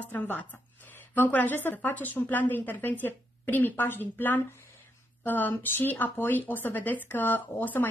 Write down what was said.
Învață. Vă încurajez să faceți și un plan de intervenție, primii pași din plan, și apoi o să vedeți că o să mai